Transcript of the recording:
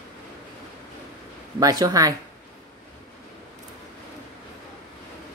Bài số 2.